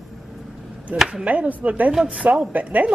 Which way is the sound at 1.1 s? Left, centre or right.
Right.